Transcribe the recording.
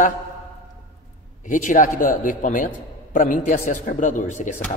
Retirar aqui do equipamento para mim ter acesso ao carburador. Seria essa